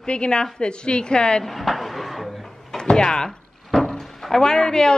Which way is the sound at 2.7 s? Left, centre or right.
Centre.